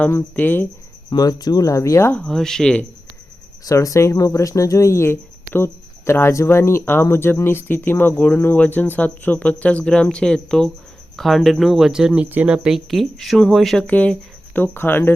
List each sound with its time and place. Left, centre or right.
0.3 s speech: left
1.1 s speech: left
2.1 s speech: centre
3.6 s speech: left; by 12.6 s right
12.6 s speech: centre
13.8 s speech: centre